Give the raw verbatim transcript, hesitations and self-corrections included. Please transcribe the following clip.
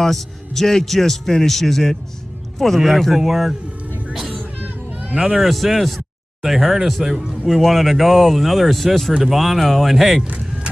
Jake just finishes it for the record. Beautiful work. Another assist. They heard us. They, we wanted a goal. Another assist for Devano. And hey,